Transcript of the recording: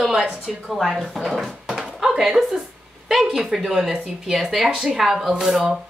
So much to Kaleidoscope. Okay, this is, thank you for doing this, UPS. They actually have a little